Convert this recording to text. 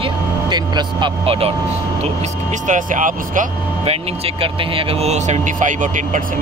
10 plus up और down. तो इस तरह से आप उसका बैंडिंग चेक करते हैं। अगर वो 75 और 10%